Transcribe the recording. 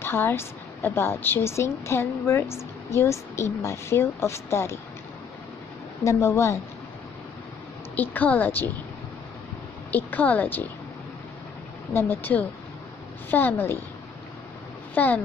Talks about choosing 10 words used in my field of study. Number 1. Ecology. Ecology. Number 2. Family. Family.